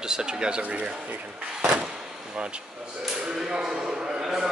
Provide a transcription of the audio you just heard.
Just set you guys over here. You can watch.